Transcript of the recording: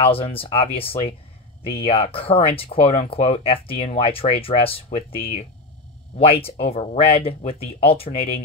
Obviously, the current quote-unquote FDNY trade dress with the white over red with the alternating